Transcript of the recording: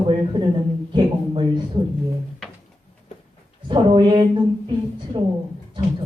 흐르는 계곡물 소리에 서로의 눈빛으로 젖어.